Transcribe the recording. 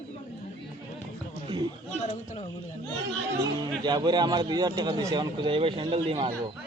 জাবরে আমার 2000 টাকা দিছে, এখন খুঁজাইবে স্যান্ডেল দিয়ে মারবো।